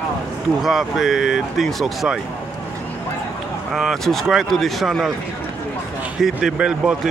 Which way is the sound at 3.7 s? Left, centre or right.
Centre.